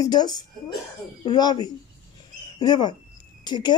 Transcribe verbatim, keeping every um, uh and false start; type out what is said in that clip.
Indus Ravi river, ठीक है।